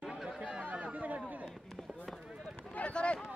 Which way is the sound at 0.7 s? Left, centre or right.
Right.